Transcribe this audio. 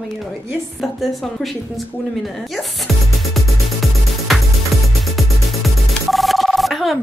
Meg i dag. Yes, dette er sånn hvor skitten skoene mine er. Yes! Jeg har en